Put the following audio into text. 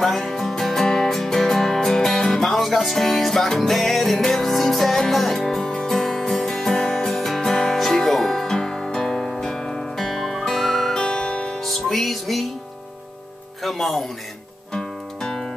Right. Mama's got squeezed by Daddy never sleeps at night. She goes, squeeze me, come on in.